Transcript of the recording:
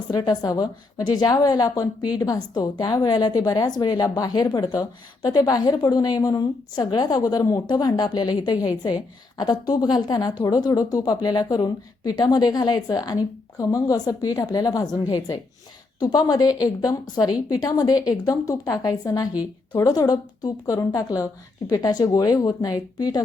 पसरट असावं. म्हणजे ज्या वेळेला आपण पीठ भाजतो त्या वेळेला ते बऱ्याच वेळेला बाहेर पडतं, तर ते बाहेर पडू नये म्हणून सगळ्यात अगोदर मोठं भांडं आपल्याला इथं घ्यायचं आहे. आता तूप घालताना थोडं थोडं तूप आपल्याला करून पिठामध्ये घालायचं आणि खमंग असं पीठ आपल्याला भाजून घ्यायचं आहे. तुपामध्ये एकदम सॉरी पिठामध्ये एकदम तूप टाकायचं नाही, थोडं थोडं तूप करून टाकलं की पिठाचे गोळे होत नाहीत, पीठ.